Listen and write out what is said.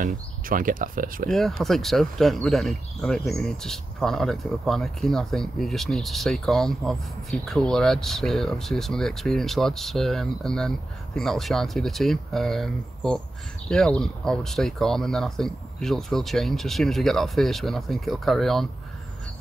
And get that first win. Yeah, I think so. I don't think we need to panic. I don't think we're panicking. I think we just need to stay calm, have a few cooler heads, obviously some of the experienced lads, and then I think that will shine through the team. But yeah, I would stay calm, and then I think results will change. As soon as we get that first win, I think it'll carry on.